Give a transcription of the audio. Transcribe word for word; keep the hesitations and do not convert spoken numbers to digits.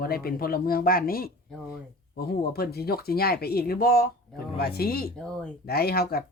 บ่ได้เป็นพลเมืองบ้านนี้ โดย บ่ฮู้ว่าเพิ่นสิยกสิย้ายไปอีกหรือบ่เพิ่นว่าชี้ โดย ได้เฮาก็